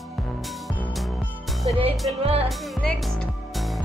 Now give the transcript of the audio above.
ಸರಿ ಆಯ್ತಲ್ವಾ? ನೆಕ್ಸ್ಟ್.